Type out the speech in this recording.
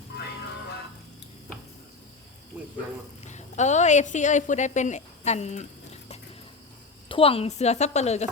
มือเคียงเนาะ เออ FC เอ้ยผู้ใดเป็นอัน ท่วงเสือสับเปลือก็